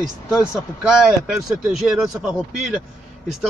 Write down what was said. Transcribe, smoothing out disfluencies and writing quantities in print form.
Estância Sapucaia, perto do CTG Herança Farroupilha. Estamos